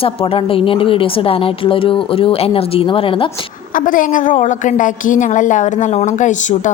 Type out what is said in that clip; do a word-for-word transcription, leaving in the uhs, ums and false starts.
സപ്പോർട്ടുണ്ട് ഇനി എന്റെ വീഡിയോസ് ഇടാനായിട്ടുള്ളൊരു ഒരു എനർജി എന്ന് പറയുന്നത്. അപ്പോൾ തേങ്ങ റോളൊക്കെ ഉണ്ടാക്കി ഞങ്ങളെല്ലാവരും നല്ലോണം കഴിച്ചു കേട്ടോ.